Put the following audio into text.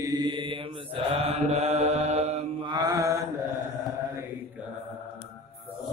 Salam alaika.